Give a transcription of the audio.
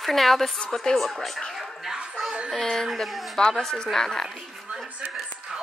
For now, this is what they look like. And the Babas is not happy.